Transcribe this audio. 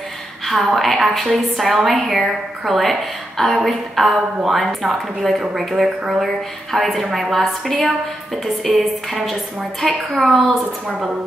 How I actually style my hair, curl it with a wand. It's not gonna be like a regular curler how I did in my last video, but this is kind of just more tight curls. It's more of a